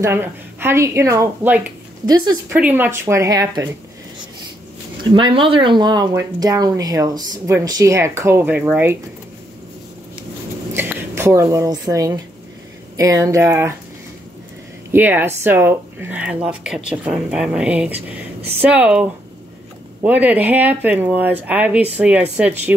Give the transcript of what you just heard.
Done. How do you, you know, like, this is pretty much what happened. My mother-in-law went downhill when she had COVID, right? Poor little thing. And, yeah, so, I love ketchup on by my eggs. So, what had happened was, obviously I said she